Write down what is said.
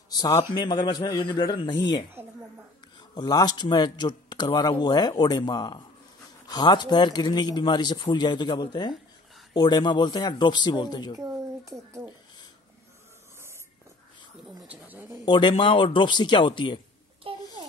सांप में, मगरमच्छ में यूरिनरी ब्लैडर नहीं है। और लास्ट में जो करवा रहा वो है ओडेमा। हाथ पैर किडनी की बीमारी से फूल जाए तो क्या बोलते हैं? ओडेमा बोलते हैं या ड्रोप्सी बोलते हैं। जो ओडेमा और ड्रोप्सी क्या होती है?